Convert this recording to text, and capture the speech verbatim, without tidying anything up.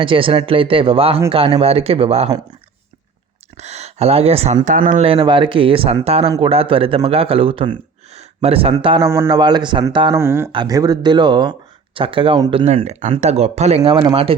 చేసినట్లయితే వివాహం కాని వారికి వివాహం, అలాగే సంతానం లేని వారికి సంతానం కూడా త్వరితముగా కలుగుతుంది. మరి సంతానం ఉన్న వాళ్ళకి సంతానం అభివృద్ధిలో చక్కగా ఉంటుందండి. అంత గొప్ప లింగం అన్నమాట.